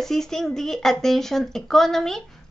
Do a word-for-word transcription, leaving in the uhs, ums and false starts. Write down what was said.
Resisting the Attention Economy.